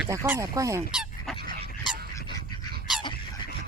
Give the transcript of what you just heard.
จ้ะ คอแหบ คอแห้ง